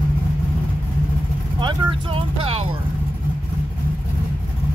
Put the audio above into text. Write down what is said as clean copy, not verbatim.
Under its own power.